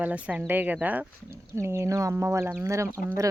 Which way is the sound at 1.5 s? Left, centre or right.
Right.